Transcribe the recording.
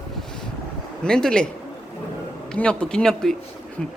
ಮೆಂತುಲೆ ಕಿನ್ನೊಪ್ಪು ಕಿನ್ನೊಪ್ಪಿ.